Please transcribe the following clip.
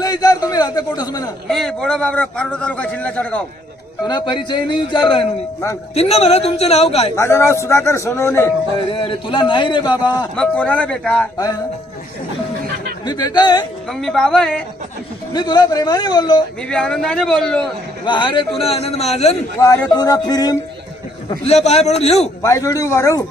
विचार, तुम्ही राहता कोठस म्हणा. मी बोडो बाबरा, पारडो तालुका, जिल्हा जळगाव. तुला परिचय नाही विचार राहिलो मी. मग? तिन्ना म्हणा, तुमचे नाव काय? माझं नाव सुधाकर सोनवणे. अरे अरे, तुला नाही रे बाबा. मग कोणाला बेटा? आहे ना? मी बेटा आहे. मग मी बाबा आहे. मी तुला प्रेमाने बोललो. मी बी आनंदाने बोललो. वा रे तुला आनंद महाजन. वा रे तुला फिरीम. तुझ्या पाय पडून येऊ. पाय जोडी उभा राहू.